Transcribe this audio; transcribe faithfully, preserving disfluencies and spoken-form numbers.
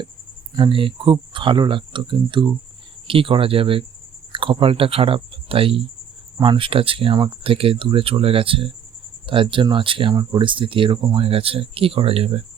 মানে খুব ভালো লাগতো, কিন্তু কি করা যাবে, কপালটা খারাপ, তাই মানুষটা আজকে আমার থেকে দূরে চলে গেছে, তার জন্য আজকে আমার পরিস্থিতি এরকম হয়ে গেছে। কি করা যাবে।